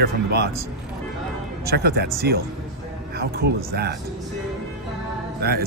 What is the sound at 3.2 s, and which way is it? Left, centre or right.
Speech, right.